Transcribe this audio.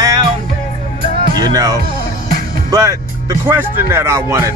You know. But the question that I wanted